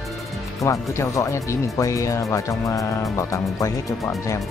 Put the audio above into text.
Các bạn cứ theo dõi nhé, tí mình quay vào trong bảo tàng mình quay hết cho các bạn xem.